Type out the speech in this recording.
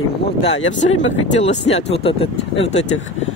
Да, я все время хотела снять вот этих.